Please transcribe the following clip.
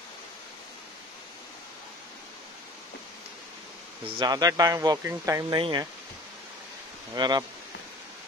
ज़्यादा time walking time नहीं है। अगर आप।